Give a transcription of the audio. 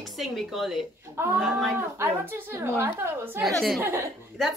Sing, we call it. Oh, That microphone. I wanted to. I thought it was That's it. That's